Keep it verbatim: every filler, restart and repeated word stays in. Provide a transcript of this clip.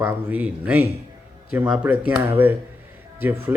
પામવી નહીં. જેમ આપણે ત્યાં હવે જે.